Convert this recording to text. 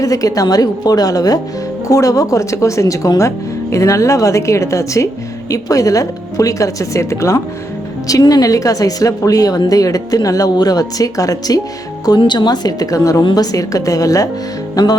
இதுக்கு ஏற்ற மாதிரி உப்போட அளவு கூடவோ குறைச்சிக்கோ செஞ்சுக்கோங்க. இது நல்லா வதக்கி எடுத்தாச்சு. இப்போ இதில் புளி கரைச்சல் சேர்த்துக்கலாம். சின்ன நெல்லிக்காய் சைஸில் புளியை வந்து எடுத்து நல்லா ஊற வச்சு கரைச்சி கொஞ்சமாக சேர்த்துக்கோங்க. ரொம்ப சேர்க்க தேவையில்ல. நம்ம.